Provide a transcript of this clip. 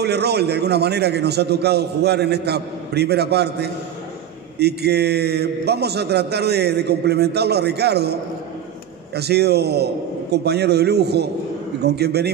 Doble rol de alguna manera que nos ha tocado jugar en esta primera parte y que vamos a tratar de complementarlo a Ricardo, que ha sido un compañero de lujo y con quien venimos.